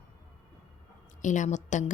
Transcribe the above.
ఇలా మొత్తంగా.